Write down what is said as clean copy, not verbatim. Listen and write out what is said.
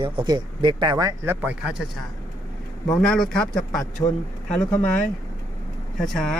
โอเค เบรกแปะไว้แล้วปล่อยคลัตช์ช้าๆ มองหน้ารถครับจะปัดชนท้ายรถเข้าไหม ช้า